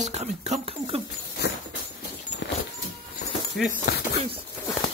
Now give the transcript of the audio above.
Come, come, come, come. Yes.